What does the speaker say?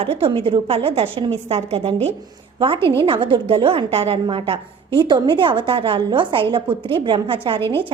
9 రూపాల్లో దర్శనమిస్తారు కదండి. వాటిని నవదుర్గలు అంటారనమాట. ఈ 9 అవతారాల్లో శైలపుత్రి, బ్రహ్మచారిణి,